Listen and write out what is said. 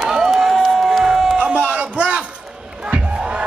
I'm out of breath.